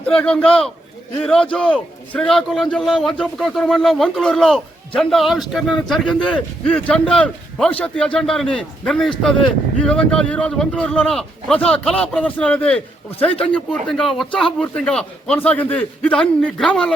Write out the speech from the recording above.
వ్యతిరేకంగా ఈ రోజు శ్రీకాకుళం జిల్లా వజ్రపుకొత్తూరు మండలం వంకులూరులో జెండా ఆవిష్కరణ జరిగింది. ఈ జెండా భవిష్యత్ ఎజెండాని నిర్ణయిస్తుంది. ఈ విధంగా ఈ రోజు వంకులూరులోన ప్రజా కళా ప్రదర్శన అనేది చైతన్యపూరితంగా, ఉత్సాహపూరితంగా కొనసాగింది. ఇది అన్ని గ్రామాల్లో.